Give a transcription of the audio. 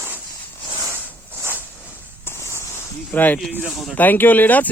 Right, thank you leaders.